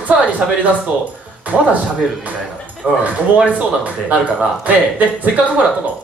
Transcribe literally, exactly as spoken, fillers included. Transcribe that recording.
さらに喋り出すとまだ喋るみたいな、うん、思われそうなので。なるかな。で、でせっかくほら殿。